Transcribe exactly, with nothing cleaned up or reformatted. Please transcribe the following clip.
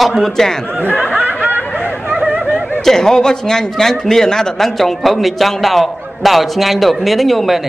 អស់បួនចាន ចេះហូបឆ្ងាញ់ឆ្ងាញ់គ្នាណាតែដឹងចុងភៅនេះចង់ដាក់ដាក់ឆ្ងាញ់ដូចគ្នាហ្នឹងញោមមែនទេ?